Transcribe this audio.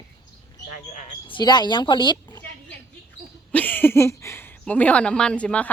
ได้อยู่อ่ะ สิได้อิหยังพอลิตร บ่มีฮอดน้ำมันสิมา